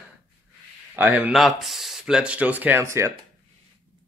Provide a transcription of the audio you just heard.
I have not splashed those cans yet.